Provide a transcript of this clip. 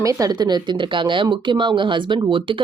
தடுத்து நிறுத்திருக்காங்க. முக்கியமா அவங்க ஹஸ்பண்ட் ஒத்துக்க.